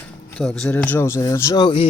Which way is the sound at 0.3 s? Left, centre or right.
Centre.